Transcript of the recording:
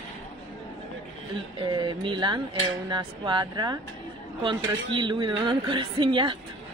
Milan è una squadra contro chi lui non ha ancora segnato.